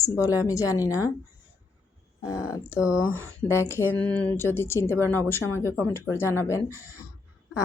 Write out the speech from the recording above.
বলে আমি জানি না। তো দেখেন, যদি চিনতে পারেন অবশ্যই আমাকে কমেন্ট করে জানাবেন।